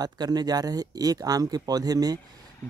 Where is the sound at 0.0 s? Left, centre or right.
Right.